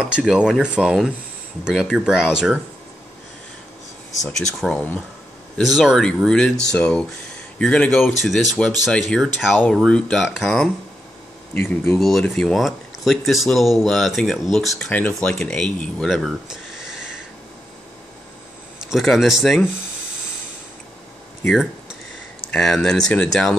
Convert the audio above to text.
To go on your phone, bring up your browser, such as Chrome. This is already rooted, so you're going to go to this website here, towelroot.com. You can Google it if you want. Click this little thing that looks kind of like an A, whatever. Click on this thing here, and then it's going to download.